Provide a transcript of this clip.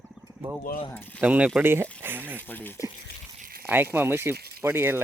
બહુ બળો હે. તમને પડી હે? મને પડી. આંખમાં મસી પડી એટલે.